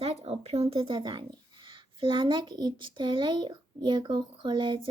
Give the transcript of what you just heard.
O piąte zadanie. Flanek i czterej jego koledzy.